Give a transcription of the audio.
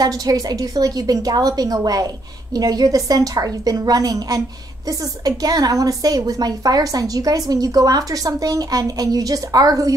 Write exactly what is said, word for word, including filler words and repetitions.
Sagittarius, I do feel like you've been galloping away. You know, you're the centaur, you've been running. And this is, again, I want to say with my fire signs, you guys, when you go after something and, and you just are who you